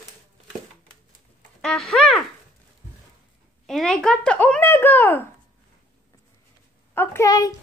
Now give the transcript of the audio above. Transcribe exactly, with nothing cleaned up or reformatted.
Aha! And I got the Omega! Okay.